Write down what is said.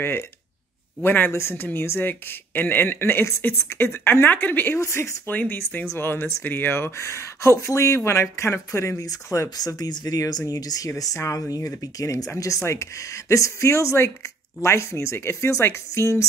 When I listen to music, and it's I'm not going to be able to explain these things well in this video. Hopefully when I kind of put in these clips of these videos and you just hear the sounds and you hear the beginnings, I'm just like, this feels like life music. It feels like theme.